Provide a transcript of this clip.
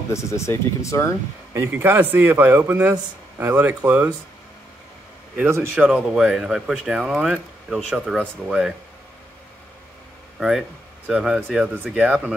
This is a safety concern. And you can kind of see if I open this and I let it close, it doesn't shut all the way. And if I push down on it, it'll shut the rest of the way. Right? So I see how there's a gap. I'm